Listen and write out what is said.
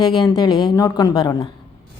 ಹೇಗೆ ಅಂತೇಳಿ ನೋಡ್ಕೊಂಡು ಬರೋಣ.